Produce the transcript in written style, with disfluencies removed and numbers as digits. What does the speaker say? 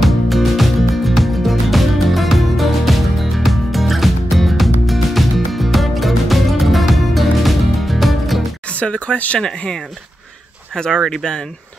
So the question at hand has already been